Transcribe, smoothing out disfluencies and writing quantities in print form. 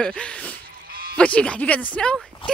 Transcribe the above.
What you got? You got the snow?